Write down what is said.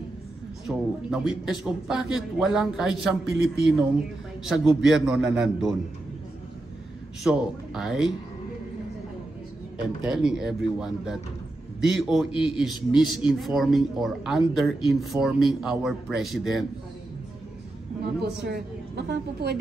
So, na-witness ko bakit walang kahit isang Pilipinong sa gobyerno na nandun. So, I am telling everyone that DOE is misinforming or under-informing our president. Nga po, sir. Baka po pwede.